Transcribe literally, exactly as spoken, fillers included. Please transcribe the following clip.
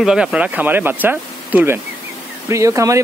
ভাবে আপনারা খামারে বাচ্চা তুলবেন। প্রিয় খামারি।